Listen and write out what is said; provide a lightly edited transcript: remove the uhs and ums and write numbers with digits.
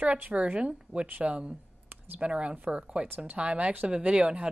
Stretch version, which has been around for quite some time. I actually have a video on how